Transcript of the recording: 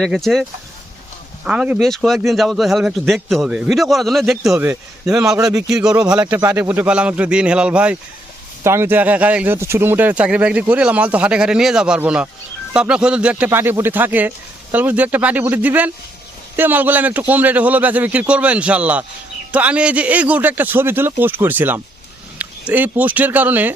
রেখেছে। আমাকে বেশ কয়েকদিন যাবত হেলাল ভাই একটু দেখতে হবে, ভিডিও করার জন্য দেখতে হবে যে ভাই মালকটা বিক্রি করবো, ভালো একটা পাটে পুটে পেলাম একটু দিন হেলাল ভাই। তো আমি তো একা একা যেহেতু ছোটো মোটো চাকরি বাকরি করি, এলাম মাল তো হাটে ঘাটে নিয়ে যাওয়া পারবো না। তো আপনার হয়তো দু একটা পাটি পুটি থাকে, তাহলে দু একটা পাটি পুটি দিবেন, তো এই মালগুলো আমি একটু কম রেটে হলেও বেচা বিক্রি করবো ইনশাল্লাহ। তো আমি এই যে এই গরুটা একটা ছবি তুলে পোস্ট করছিলাম, তো এই পোস্টের কারণে।